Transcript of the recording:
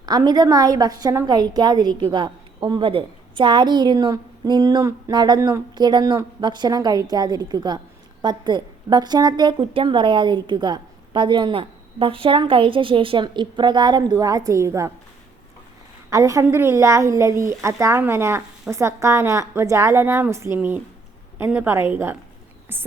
അമിതമായി ഭക്ഷണം കഴിക്കാതിരിക്കുക. 9. ചാരിയിരുന്നും നിന്നും നടന്നും കിടന്നും ഭക്ഷണം കഴിക്കാതിരിക്കുക. 10. ഭക്ഷണത്തെ കുറ്റം പറയാതിരിക്കുക. 11. ഭക്ഷണം കഴിച്ച ശേഷം ഇപ്രകാരം ദുആ ചെയ്യുക: അൽഹംദുലില്ലാഹില്ലദീ അത്അമനാ വസഖാനാ വജഅലനാ മുസ്ലിമീൻ എന്ന് പറയുക.